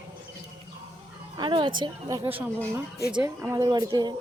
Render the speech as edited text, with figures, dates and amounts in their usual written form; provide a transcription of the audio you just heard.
আরও আছে, দেখা সম্ভব না। এই যে আমাদের বাড়িতে।